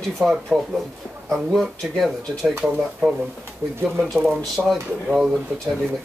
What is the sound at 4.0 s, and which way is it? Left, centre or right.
Speech, centre.